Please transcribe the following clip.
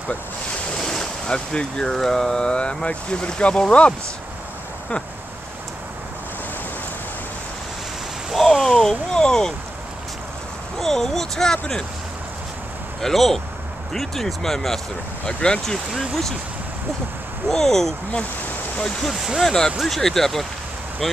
But I figure I might give it a couple rubs. Huh. Whoa, whoa, whoa, what's happening? Hello, greetings, my master. I grant you 3 wishes. Whoa, whoa, my good friend, I appreciate that, but don't